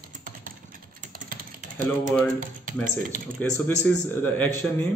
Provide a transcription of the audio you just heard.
Hello world message. Okay, so this is the action name.